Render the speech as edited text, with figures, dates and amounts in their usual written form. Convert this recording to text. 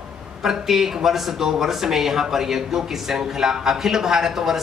प्रत्येक वर्ष 2 वर्ष में यहाँ पर यज्ञों की श्रृंखला अखिल भारतवर्ष।